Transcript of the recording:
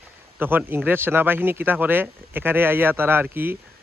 তখন ইংরেজ সেনাবাহিনী কিতা করে, এখানে আইয়া তারা আর কি।